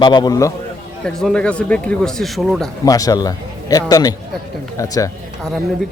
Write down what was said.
বাবা বলল। একজনের কাছে বিক্রি করছি 16টা। মাশাল্লাহ, একটা নেই? একটা নেই। আচ্ছা। আর আপনি।